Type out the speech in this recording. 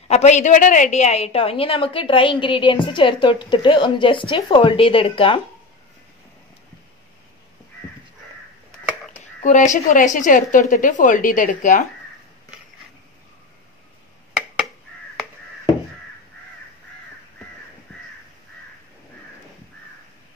അപ്പോൾ ഇതിവിടെ റെഡി ആയിട്ടോ. ഇനി നമുക്ക് ഡ്രൈ ഇൻഗ്രീഡിയൻസ് ചേർത്ത് കൊടുത്തിട്ട് ഒന്ന് ജസ്റ്റ് ഫോൾഡ് ചെയ്തെടുക്കാം. കുറേശ്ശെ കുറേശ്ശെ ചേർത്ത് കൊടുത്തിട്ട് ഫോൾഡ് ചെയ്തെടുക്കുക.